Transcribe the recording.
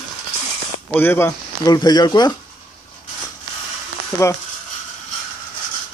어디 해봐. 이걸로 베개 할 거야? 해봐.